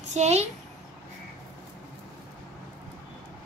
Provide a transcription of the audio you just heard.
সেই।